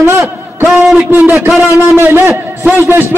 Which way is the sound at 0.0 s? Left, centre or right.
Right.